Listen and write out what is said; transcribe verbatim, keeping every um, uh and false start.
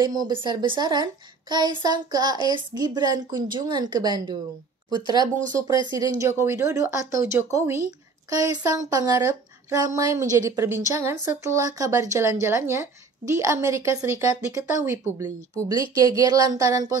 Demo besar-besaran, Kaesang ke A S, Gibran kunjungan ke Bandung. Putra bungsu Presiden Joko Widodo atau Jokowi, Kaesang Pangarep, ramai menjadi perbincangan setelah kabar jalan-jalannya di Amerika Serikat diketahui publik. Publik geger lantaran